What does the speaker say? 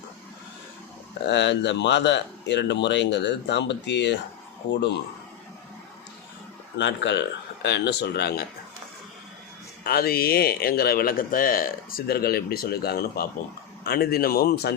இந்த மாத 2 முறைங்கிறது தாம்பத்திய கூடும் நாட்கள்னு சொல்கிறாங்க. அது ஏன் என்கிற விளக்கத்தை சித்தர்கள் எப்படி சொல்லியிருக்காங்கன்னு பார்ப்போம். அனுதினமும்.